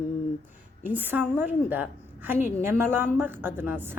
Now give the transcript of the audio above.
İnsanların da hani nemalanmak adına.